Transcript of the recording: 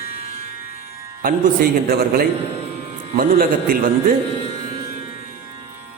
அன்பு செய்கின்றவர்களை மண்ணுலகத்தில் வந்து.